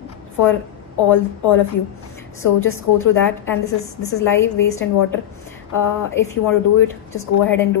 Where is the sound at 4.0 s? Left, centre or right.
Left.